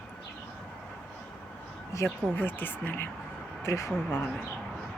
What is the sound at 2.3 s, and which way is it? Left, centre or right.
Speech, left.